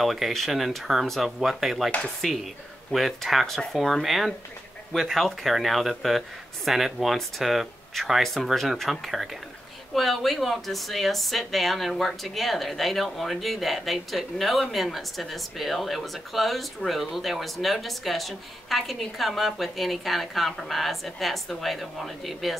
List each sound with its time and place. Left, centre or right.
0.0 s speech: centre
1.9 s speech: centre
2.9 s speech: centre